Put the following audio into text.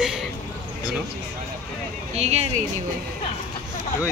You know? ಈಗ ರೀ ನೀವು.